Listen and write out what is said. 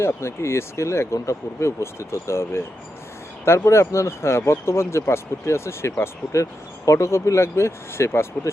আপনাকে ইএসকেএলে 1 ঘন্টা পূর্বে উপস্থিত হতে হবে। তারপরে আপনার বর্তমান যে পাসপোর্টটি আছে সেই পাসপোর্টের ফটোকপি লাগবে, সেই পাসপোর্টের।